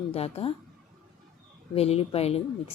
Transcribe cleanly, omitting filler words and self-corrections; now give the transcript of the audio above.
దాకా వెల్లుల్లిపాయలు.